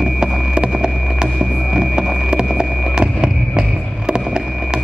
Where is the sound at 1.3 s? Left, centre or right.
Centre.